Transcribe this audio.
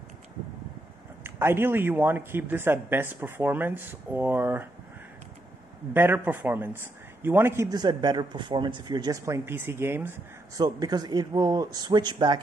Ideally, you want to keep this at best performance or better performance. You want to keep this at better performance if you're just playing PC games, so because it will switch back.